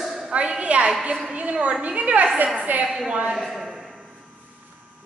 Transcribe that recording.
Or you can, yeah, you can reward him. You can do a sit and stay if you want.